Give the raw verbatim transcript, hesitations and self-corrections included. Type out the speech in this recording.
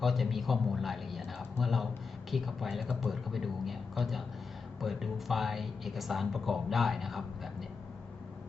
ก็จะมีข้อมูลรายละเอียดนะครับ เมื่อเราคลิกเข้าไปแล้วก็เปิดเข้าไปดูเนี่ยก็จะเปิดดูไฟล์เอกสารประกอบได้นะครับ แบบนี้